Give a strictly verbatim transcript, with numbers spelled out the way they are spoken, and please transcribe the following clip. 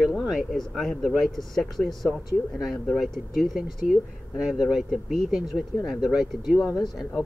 Lie is I have the right to sexually assault you, and I have the right to do things to you, and I have the right to be things with you, and I have the right to do all this, and open.